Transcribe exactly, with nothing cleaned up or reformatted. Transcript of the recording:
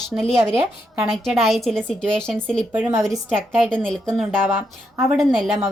Emotionally അവർ connected ആയ ചില സിറ്റുവേഷൻസിൽ ഇപ്പോഴും അവർ സ്റ്റക്കായിട്ട് നിൽക്കുന്നുണ്ടാവാം. അവിടെ നിന്നെല്ലാം.